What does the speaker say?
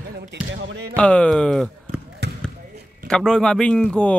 Ở cặp đôi ngoại binh của.